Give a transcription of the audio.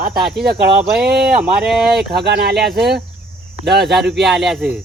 હા, સાચી છે કળવાભાઈ, અમારે એક હગાન આલ્યા છે, 10,000 રૂપિયા આલ્યા છે.